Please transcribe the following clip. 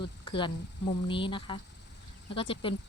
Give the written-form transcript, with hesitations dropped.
เขื่อนมุมนี้นะคะ แล้วก็จะเป็น